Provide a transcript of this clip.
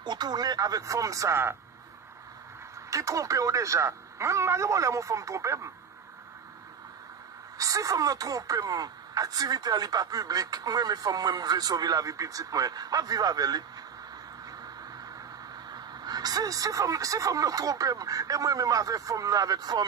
Ou tounen avèk fanm sa ki twonpe w deja. Mwen m pa gen pwoblèm yon fanm twonpe m. Si fanm nan twonpe m, aktivite an li pa piblik, m renmen fanm mwen, m vle sove lavi pitit mwen, m ap viv avè l wi. Si fanm nan twonpe m e mwen menm avè fanm nan avèk fanmi.